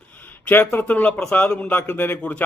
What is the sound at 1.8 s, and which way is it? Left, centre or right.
Speech, left.